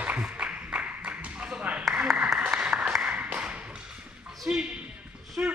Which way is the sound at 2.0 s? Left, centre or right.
Centre.